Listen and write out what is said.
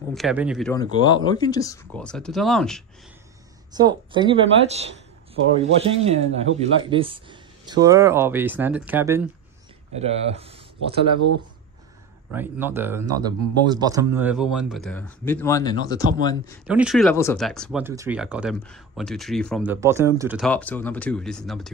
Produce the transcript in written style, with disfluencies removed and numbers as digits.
Own cabin if you don't want to go out, or you can just go outside to the lounge. So thank you very much for watching, and I hope you like this tour of a standard cabin at a water level, right? Not the most bottom level one, but the mid one and not the top one. There are only 3 levels of decks. 1, 2, 3. I got them 1, 2, 3 from the bottom to the top. So number 2, this is number 2.